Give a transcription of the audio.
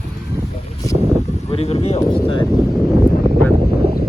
ঘুরি ঘুরি অবস্থা আর কি।